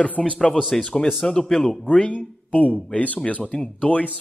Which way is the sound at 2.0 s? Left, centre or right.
Left.